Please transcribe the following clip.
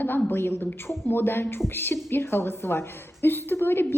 Ben bayıldım. Çok modern, çok şık bir havası var. Üstü böyle.